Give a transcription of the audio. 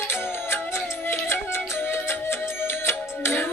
(no speech)